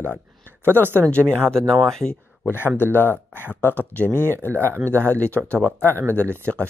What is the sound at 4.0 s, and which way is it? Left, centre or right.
Speech, right.